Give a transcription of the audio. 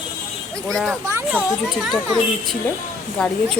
ওরা সব কিছু ঠিকঠাক করে দিচ্ছিল, গাড়িও।